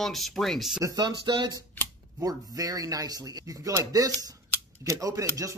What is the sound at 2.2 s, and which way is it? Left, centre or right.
Speech, right.